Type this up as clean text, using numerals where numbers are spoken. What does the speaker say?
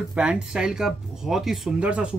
Pant style का बहुत ही सुंदर सा सूट।